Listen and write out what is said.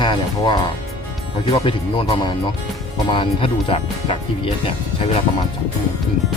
5เนี่ยเพราะว่า เราคิดว่าไปถึงโน่นประมาณเนาะประมาณถ้าดูจาก GPS เนี่ยใช้เวลาประมาณ2ชั่วโมงครึ่ง